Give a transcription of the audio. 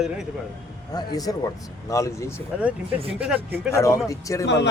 ఇసురు కొడతా సార్. నాలుగు చేసి చింపేశారు. ఆడు ఒకటి ఇచ్చాడు.